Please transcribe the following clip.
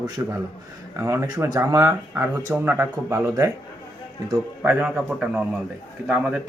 অবশ্যই ভালো। অনেক সময় জামা আর হচ্ছে ওড়নাটা খুব ভালো দেয়, কিন্তু পায়জামা কাপড়টা নর্মাল দেয়। কিন্তু আমাদের।